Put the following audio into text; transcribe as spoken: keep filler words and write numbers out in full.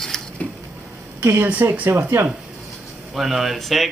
¿Qué es el S E C, Sebastián? Bueno, el S E C.